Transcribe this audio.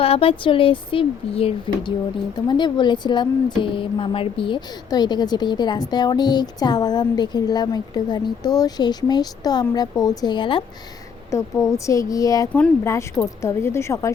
আবার চলে এসেছি বিয়ের ভিডিও নিয়ে। তোমাদের বলেছিলাম যে মামার বিয়ে, তো এটাকে যেতে যেতে রাস্তায় অনেক চা বাগান দেখে নিলাম একটুখানি। তো শেষমেশ তো আমরা পৌঁছে গেলাম। তো পৌঁছে গিয়ে এখন ব্রাশ করতে হবে, যেহেতু সকাল।